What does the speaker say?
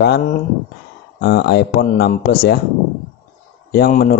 iPhone 6 Plus ya. Yang menurut